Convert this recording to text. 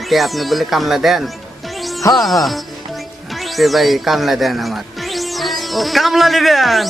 তে আপনি বলে কামলা দেন? হ্যাঁ হ্যাঁ। তে ভাই কামলা দেন আমার। ও কামলা নেবেন?